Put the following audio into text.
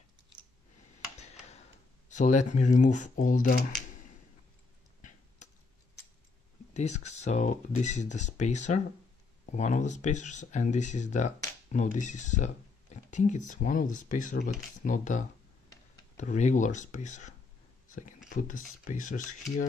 So let me remove all the discs. So this is the spacer, one of the spacers, and this is the, no, this is I think it's one of the spacer, but it's not the regular spacer. So I can put the spacers here.